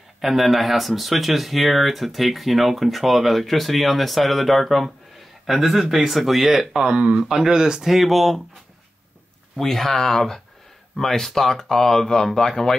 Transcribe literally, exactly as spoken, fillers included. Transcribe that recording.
And then I have some switches here to take, you know, control of electricity on this side of the darkroom. And this is basically it. Um, under this table, we have my stock of um, black and white.